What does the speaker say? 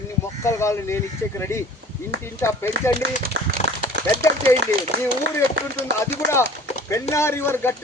ఎన్ని మొక్కలు కావాలి నేను ఇచ్చేకి రెడీ. ఇంటింటా పెంచండి, పెద్ద చేయండి. మీ ఊరు ఎట్లుంటుంది అది కూడా పెన్నా రివర్ గట్టు.